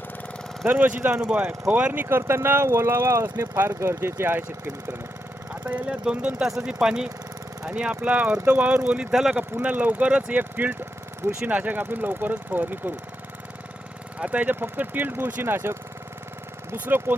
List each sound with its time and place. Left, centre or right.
0.7 s speech: right
5.6 s speech: centre
9.3 s speech: right
14.2 s speech: right